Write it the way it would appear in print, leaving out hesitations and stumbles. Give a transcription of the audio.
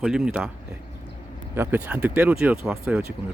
걸립니다. 예. 이 앞에 잔뜩 때로 지어서 왔어요. 지금.